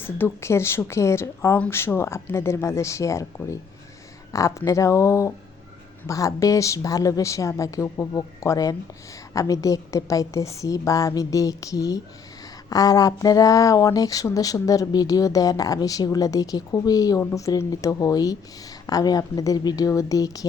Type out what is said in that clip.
দুঃখের সুখের অংশ আপনাদের মাঝে শেয়ার করি। আপনারাও বেশ ভালোবেসে আমাকে উপভোগ করেন, আমি দেখতে পাইতেছি বা আমি দেখি। আর আপনারা অনেক সুন্দর সুন্দর ভিডিও দেন, আমি সেগুলো দেখে খুবই অনুপ্রাণিত হই। আমি আপনাদের ভিডিও দেখি।